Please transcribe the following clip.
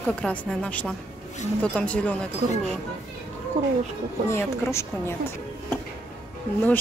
Красная нашла. А то там зеленая только было. Крошку. Нет, крошку нет. Ну.